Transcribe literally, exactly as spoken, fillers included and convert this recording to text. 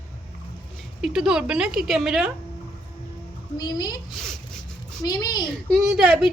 একটু ধরবে না কি ক্যামেরা? মিমি, মিমি। র্যাবিট।